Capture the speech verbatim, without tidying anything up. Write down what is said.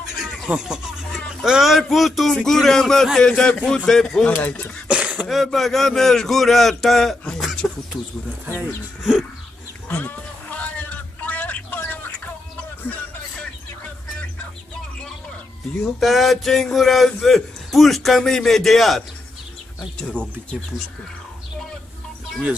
Ai put în gură, mă, te de put, de put. Hai aici. E, băga-mi-aș gura ta. Hai aici, futu-ți gura ta. Hai aici. Hai. Eu? Taci în gura, pușca-mă imediat. Aici rompi ce pușcă.